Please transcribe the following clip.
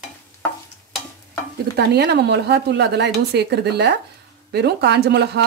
இதுக்கு தனியாக நம்ம மிளகாத்தூள் அதெல்லாம் எதுவும் சேர்க்கறது இல்லை. வெறும் காஞ்ச மிளகா,